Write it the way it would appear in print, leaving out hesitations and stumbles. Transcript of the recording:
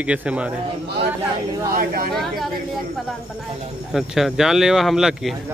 कैसे मारे? अच्छा, जानलेवा हमला किए।